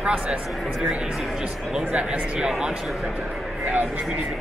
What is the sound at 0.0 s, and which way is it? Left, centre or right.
Speech, centre.